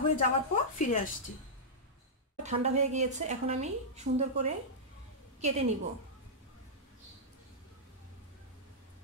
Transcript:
হয়ে যাওয়ার পর ফিরে আসছি। ঠান্ডা হয়ে গিয়েছে, এখন আমি সুন্দর করে কেটে নিব।